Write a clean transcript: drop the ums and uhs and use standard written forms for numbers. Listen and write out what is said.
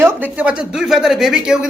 হোক, দেখতে পাচ্ছেন দুই ফেদারের বেবি কেউ।